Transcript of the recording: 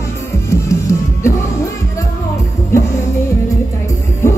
ร้องให้ร้องให้มีในใจ